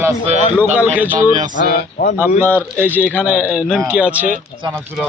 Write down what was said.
Local খেজুর, আপনার এই যে এখানে নিমকি আছে। চানাচুর।